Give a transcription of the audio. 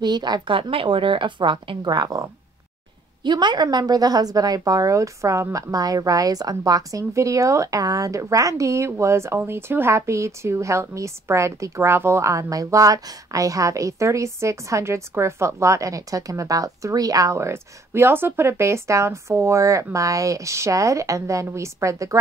Week, I've gotten my order of rock and gravel. You might remember the husband I borrowed from my Rise unboxing video, and Randy was only too happy to help me spread the gravel on my lot. I have a 3,600 square foot lot and it took him about 3 hours. We also put a base down for my shed and then we spread the gravel.